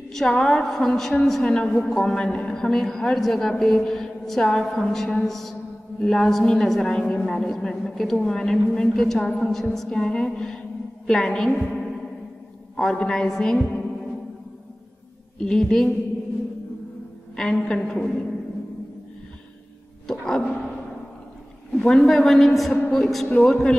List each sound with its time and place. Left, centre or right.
0.1 s a woman's voice: centre
1.5 s a woman's voice: centre
12.7 s a woman's voice: centre
15.3 s a woman's voice: centre
17.4 s a woman's voice: centre
20.1 s a sound: centre
21.7 s a man's voice: centre